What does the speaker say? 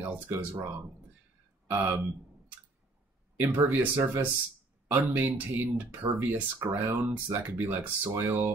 Else goes wrong. Impervious surface, unmaintained pervious ground. So that could be like soil